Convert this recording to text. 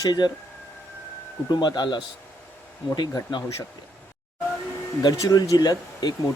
जर कुटुंबात आल्यास मोठी घटना होऊ शकते. गडचिरोली जिल्ह्यात एक मोठी.